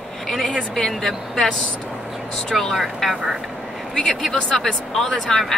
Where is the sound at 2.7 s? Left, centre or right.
Centre.